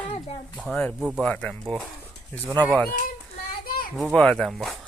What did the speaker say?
Hayır, bu badem bu. Biz buna badem. Bu badem bu.